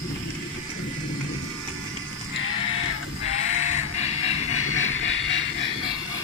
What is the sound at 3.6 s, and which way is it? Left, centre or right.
Music, centre.